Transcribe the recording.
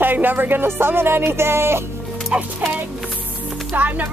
I'm never gonna summon anything. I'm never.